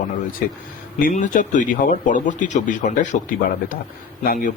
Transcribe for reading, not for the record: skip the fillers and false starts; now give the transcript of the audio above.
রয়েছে। নিম্নচাপ তৈরি হওয়ার পরবর্তী 24 ঘন্টায় শক্তি বাড়াবে তা। গাঙ্গেয়।